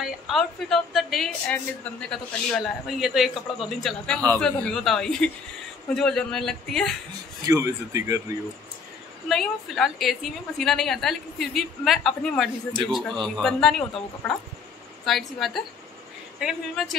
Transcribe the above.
Outfit of the day and इस बंदे का तो कल ही वाला है भाई, ये तो एक कपड़ा 2 दिन चलाते हैं, मुझसे तो नहीं होता भाई, मुझे उलझन होने लगती है। क्यों बेइज्जती कर रही हो? नहीं, मैं फिलहाल एसी में पसीना नहीं आता है, लेकिन फिर भी मैं अपनी मर्जी से चेंज करती हूँ, गंदा नहीं होता वो कपड़ा, जाहिर सी बात है, लेकिन फिर भी मैं।